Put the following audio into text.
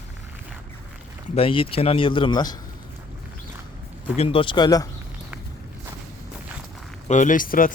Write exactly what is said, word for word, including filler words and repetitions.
Ben Yiğit Kenan Yıldırımlar. Bugün Doçka'yla öğle istirahat.